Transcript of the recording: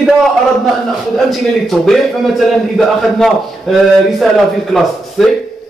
إذا أردنا أن نأخذ أمثلة للتوضيح، فمثلا إذا أخذنا رسالة في ال classe C.